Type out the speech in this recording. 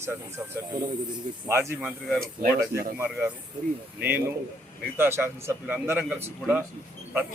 శాసనసభ సభ్యులు, మాజీ మంత్రి గారు పువ్వాడ అజయ్ కుమార్ గారు, నేను, మిగతా శాసనసభ్యులు అందరం కలిసి కూడా.